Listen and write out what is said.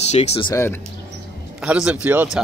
Shakes his head. How does it feel, Ty?